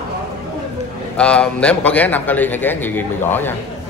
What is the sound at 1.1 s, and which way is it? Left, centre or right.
A man's voice, centre.